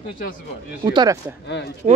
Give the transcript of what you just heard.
Ko'chasi bor. U tarafda. Ha, ikkita.